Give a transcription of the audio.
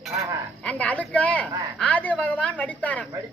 அந்த அழுக்க ஆதி பகவான் வடித்தாராம்.